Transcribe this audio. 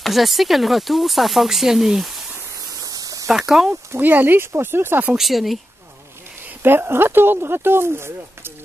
Je sais que le retour, ça a fonctionné. Par contre, pour y aller, je suis pas sûre que ça a fonctionné. Ben, retourne, retourne.